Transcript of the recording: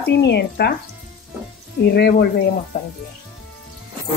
Pimienta y revolvemos también.